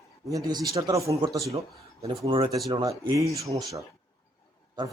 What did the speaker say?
ওইখান থেকে সিস্টার তারা ফোন করতেছিল, তাহলে ফোন উঠাইতেছিল না, এই সমস্যা।